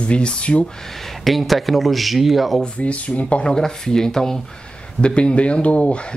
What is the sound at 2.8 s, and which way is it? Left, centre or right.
Speech, left.